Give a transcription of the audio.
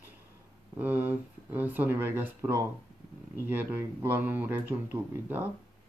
Sony Vegas Pro, jer uglavnom uređujem tu videa.